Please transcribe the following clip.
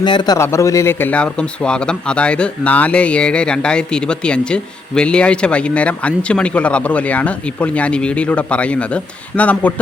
നേരത്തെ റബ്ബർ വിലയിലേക്ക് എല്ലാവർക്കും സ്വാഗതം. അതായത് 4/7/2025 വെള്ളിയാഴ്ച വൈകുന്നേരം 5 മണിക്കുള്ള റബ്ബർ വിലയാണ് ഇപ്പോൾ ഞാൻ ഈ വീഡിയോയിലൂടെ പറയുന്നത്. എന്നാൽ നമുക്ക് ഒട്ടും